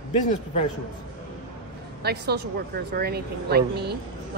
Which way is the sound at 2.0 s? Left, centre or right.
Right.